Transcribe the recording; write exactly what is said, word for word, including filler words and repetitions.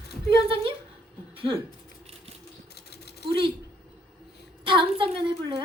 위원장님, 필. 우리 다음 장면 해볼래요?